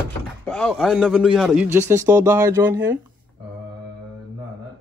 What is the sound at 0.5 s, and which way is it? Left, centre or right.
A man's voice, centre.